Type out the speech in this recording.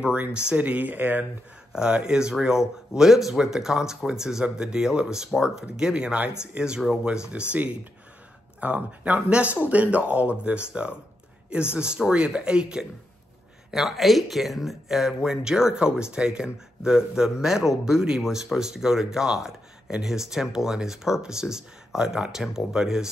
Neighboring city, and Israel lives with the consequences of the deal. It was smart for the Gibeonites. Israel was deceived. Now, nestled into all of this, though, is the story of Achan. Now, Achan, when Jericho was taken, the metal booty was supposed to go to God and his temple and his purposes. Not temple, but his